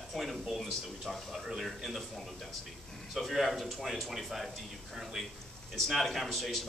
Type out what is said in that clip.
Point of boldness that we talked about earlier in the form of density. So if your average of 20 to 25 DU currently, it's not a conversation.